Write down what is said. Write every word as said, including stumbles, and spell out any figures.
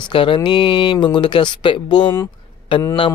Sekarang ni menggunakan spek boom enam.